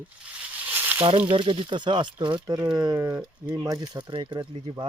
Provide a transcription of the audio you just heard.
कारण जर कधी तसं असतं तर ही माझी 17 एकरातली जी बाग.